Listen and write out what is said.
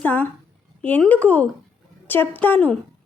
ఎందుకు? చెప్తాను.